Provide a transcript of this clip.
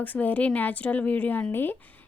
Very natural video అండి.